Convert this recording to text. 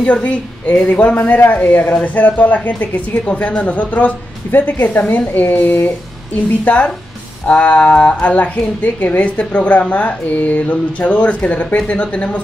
Jordi, de igual manera agradecer a toda la gente que sigue confiando en nosotros. Y fíjate que también invitar a la gente que ve este programa, los luchadores que de repente no tenemos